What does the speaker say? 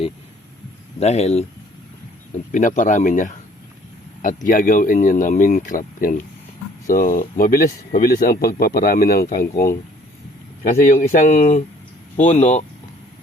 Dahil pinaparami niya at gagawin niya na main crop yan. So, mabilis, mabilis ang pagpaparami ng kangkong. Kasi yung isang puno,